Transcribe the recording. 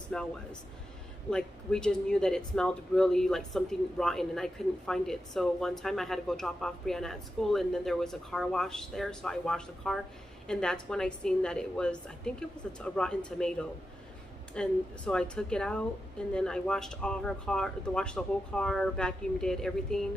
Smell was. Like, we just knew that it smelled really like something rotten, and I couldn't find it. So one time I had to go drop off Brianna at school, and then there was a car wash there, so I washed the car, and that's when I seen that it was, I think it was a rotten tomato. And so I took it out, and then I washed all her car, washed the whole car, vacuumed it, everything.